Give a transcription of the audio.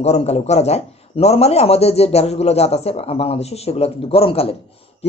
গরমকালেও করা যায়। নর্মালি আমাদের যে ঢেঁড়সগুলো জাত আছে বাংলাদেশে সেগুলো কিন্তু গরমকালের।